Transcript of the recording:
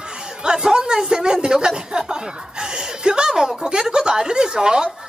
まあ、そんなに攻めんでよかった。くまモンもこけることあるでしょ。